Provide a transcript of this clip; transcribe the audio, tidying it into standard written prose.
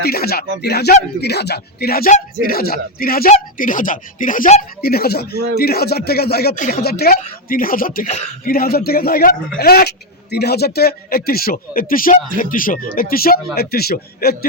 3000, 3000, 3000, 3000, 3000, 3000, 3000, 3000, 3000, 3000 টাকা জায়গা, 3000 টাকা, 3000 টাকা, 3000 টাকা জায়গা, এক, 3000 টাকা, 3100, 3100, 3100, 3100, 3100, 31।